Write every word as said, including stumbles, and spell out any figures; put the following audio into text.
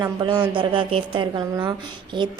நம்மளும் தர்காவுக்கு இஃப்தார் கிளம்புனோம். ஈத்.